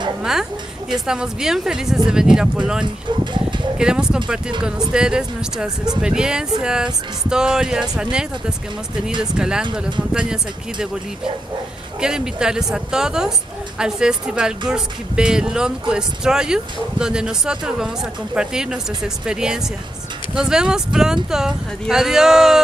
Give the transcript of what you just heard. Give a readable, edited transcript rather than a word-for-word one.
Mamá y estamos bien felices de venir a Polonia. Queremos compartir con ustedes nuestras experiencias, historias, anécdotas que hemos tenido escalando las montañas aquí de Bolivia. Quiero invitarles a todos al Festival Górskie w Lądku Zdroju, donde nosotros vamos a compartir nuestras experiencias. Nos vemos pronto. Adiós. Adiós.